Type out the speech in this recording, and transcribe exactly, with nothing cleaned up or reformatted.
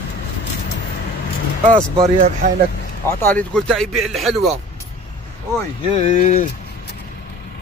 اصبر يا بحالك، عطالي تقول تاع يبيع الحلوة. اوي.